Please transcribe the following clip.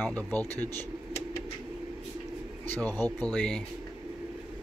Out the voltage. So hopefully.